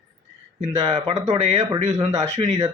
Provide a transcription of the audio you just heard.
இந்த படத்தோடைய ப்ரொடியூசர் வந்து அஸ்வினி தத்.